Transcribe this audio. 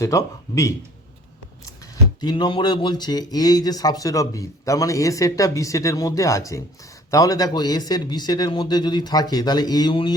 Of B. 3 নম্বরে বলছে A is a subset of B, তার মানে এ সেটটা বি সেটের মধ্যে আছে। তাহলে দেখো, এ সেট বি সেটের মধ্যে যদি থাকে, তাহলে এ ইউনিয়ন।